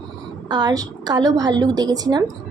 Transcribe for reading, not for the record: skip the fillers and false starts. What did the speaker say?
আর কালো ভাল্লুক দেখেছিলাম।